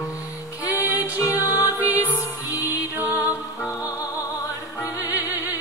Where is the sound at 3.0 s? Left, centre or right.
Right.